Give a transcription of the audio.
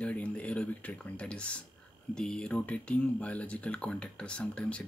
In the aerobic treatment, that is the rotating biological contactor, sometimes it